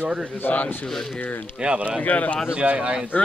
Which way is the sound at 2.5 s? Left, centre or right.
Right.